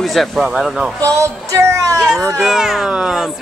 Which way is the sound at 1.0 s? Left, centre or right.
Right.